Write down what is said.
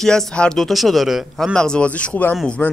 از هر دوتاشو داره، هم مغز بازیش خوبه هم movement.